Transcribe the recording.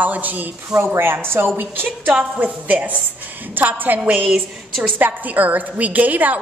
Program. So we kicked off with this, top 10 ways to respect the earth. We gave out